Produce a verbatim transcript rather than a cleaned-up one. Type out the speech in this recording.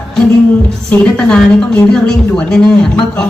แผ่นดินศรีรัตนาเนี่ยต้องมีเรื่องเร่งด่วนแน่ๆมาขอ